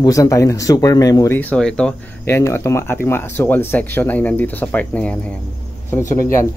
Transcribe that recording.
Busan tayo ng super memory. So ito, ayan yung ating mga asukal section ay nandito sa part na yan. Ayan. Sunod-sunod yan.